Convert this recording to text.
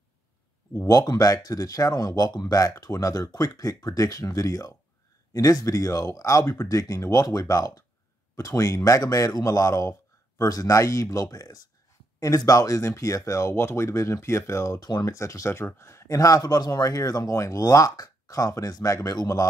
Welcome back to the channel and welcome back to another quick pick prediction video. In this video, I'll be predicting the welterweight bout between Magomed Umalatov versus Naib Lopez. And this bout is in PFL, welterweight division, PFL, tournament, etc., etc. And how I feel about this one right here is I'm going lock confidence Magomed Umalatov.